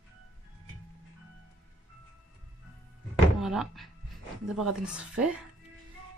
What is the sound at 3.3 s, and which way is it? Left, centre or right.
Speech, centre.